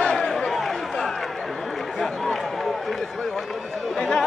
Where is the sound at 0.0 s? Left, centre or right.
Centre.